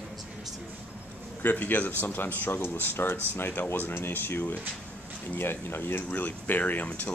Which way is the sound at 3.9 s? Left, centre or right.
Left.